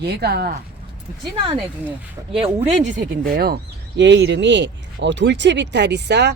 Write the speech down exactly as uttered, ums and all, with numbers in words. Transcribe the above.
얘가 진한 애 중에 얘 오렌지색인데요. 얘 이름이 어, 돌체비타리사.